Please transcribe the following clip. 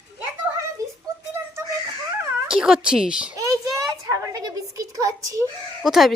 এত ভালো বিস্কুট দিলাম তোকে, খা। কি করছিস? এই যে ছাগলটাকে বিস্কিট খাওয়াচ্ছি। কোথায়?